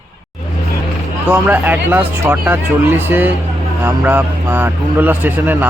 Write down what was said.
তো আমরা at last 6:40-এ আমরা টুন্ডলা স্টেশনে।